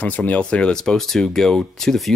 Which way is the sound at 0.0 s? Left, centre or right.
Left.